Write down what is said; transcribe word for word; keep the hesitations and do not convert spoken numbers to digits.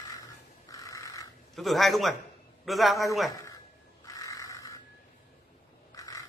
Tứ tử hai rung này, đưa ra hai rung này.